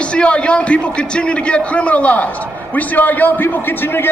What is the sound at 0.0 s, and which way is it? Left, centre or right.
A man's voice, centre.